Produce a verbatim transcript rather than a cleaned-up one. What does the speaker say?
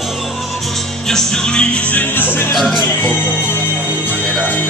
Comentando un poco de manera.